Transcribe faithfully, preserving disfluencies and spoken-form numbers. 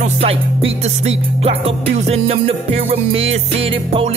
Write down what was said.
On sight, beat to sleep, Glock abusing them, the Pyramid City police.